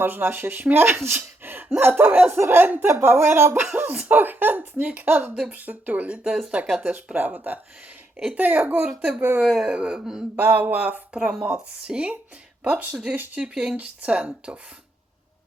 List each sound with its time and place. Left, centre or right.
0.0 s speech: right
3.6 s speech: right
6.2 s speech: centre
6.8 s speech: right
8.1 s speech: centre
8.4 s speech: right
9.0 s speech: centre
10.3 s speech: right
13.4 s speech: centre
13.7 s speech: right